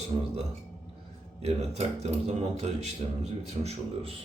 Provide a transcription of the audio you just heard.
Da yerine taktığımızda montaj işlemimizi bitirmiş oluyoruz.